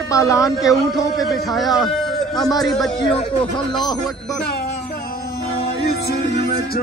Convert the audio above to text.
पालान के ऊँटों पे बिठाया हमारी बच्चियों को। अल्लाह अकबर।